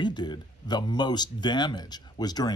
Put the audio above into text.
We did the most damage was during